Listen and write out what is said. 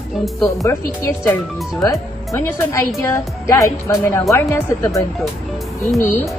Untuk berfikir secara visual, menyusun idea dan mengenal warna serta bentuk. Ini